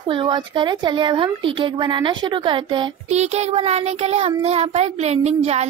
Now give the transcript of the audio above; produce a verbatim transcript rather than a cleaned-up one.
Full watch करें। चलिए अब हम टी केक बनाना शुरू करते हैं। टी केक बनाने के लिए हमने यहाँ पर एक ब्लेंडिंग जार।